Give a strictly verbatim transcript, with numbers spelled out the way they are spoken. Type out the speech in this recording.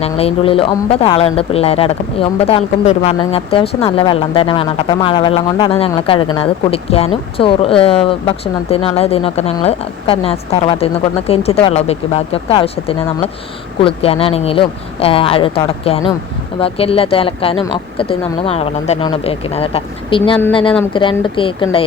ഞങ്ങൾ ഇതിന്റെ ഉള്ളിൽ ഒമ്പത് ആളുണ്ട്, പിള്ളേരടക്കം. ഈ ഒമ്പത് ആൾക്കും പെരുമാറണമെങ്കിൽ അത്യാവശ്യം നല്ല വെള്ളം തന്നെ വേണം കേട്ടോ. അപ്പോൾ മഴവെള്ളം കൊണ്ടാണ് ഞങ്ങൾ കഴുകുന്നത്. കുടിക്കാനും ചോറ് ഭക്ഷണത്തിനുള്ള ഇതിനൊക്കെ ഞങ്ങൾ കന്യാസ് തറവാട്ടിൽ നിന്ന് കൊടുക്കുന്ന കിണറ്റിലത്തെ വെള്ളം ഉപയോഗിക്കും. ബാക്കിയൊക്കെ ആവശ്യത്തിന് നമ്മൾ കുളിക്കാനാണെങ്കിലും തുടയ്ക്കാനും ബാക്കി എല്ലാ അലക്കാനും ഒക്കെ നമ്മൾ മഴവെള്ളം തന്നെയാണ് ഉപയോഗിക്കുന്നത് കേട്ടോ. പിന്നെ അന്ന് തന്നെ നമുക്ക് രണ്ട് കേക്ക് ഉണ്ടായി.